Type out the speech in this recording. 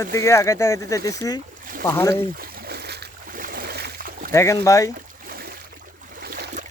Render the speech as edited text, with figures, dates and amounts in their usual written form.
দিকে আগাইতে আগাইতে যাইতেছি। পাহাড়ে। দেখেন ভাই।